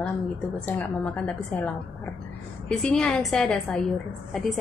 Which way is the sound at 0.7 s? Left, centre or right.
Centre.